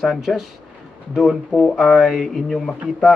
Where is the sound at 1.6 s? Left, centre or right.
Centre.